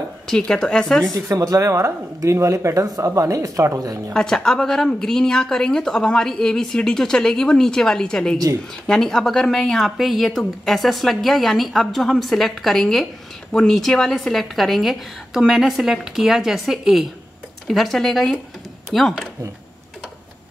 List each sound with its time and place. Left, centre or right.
0.3 s speech: centre
1.1 s speech: right
4.1 s speech: centre